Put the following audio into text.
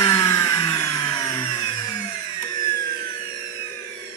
(no speech)